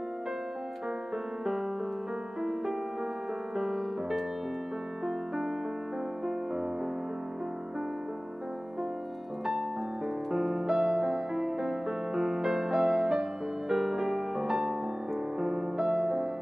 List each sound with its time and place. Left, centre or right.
3.5 s music: centre
10.3 s music: centre